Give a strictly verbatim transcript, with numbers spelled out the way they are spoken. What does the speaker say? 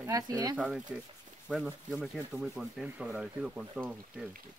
Así Y ustedes es. saben que, bueno, yo me siento muy contento, agradecido con todos ustedes.